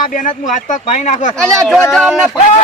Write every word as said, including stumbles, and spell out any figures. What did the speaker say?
આ બેન હું હાથ પગ ભાઈ નાખો. અલ્યા જો જો અમને.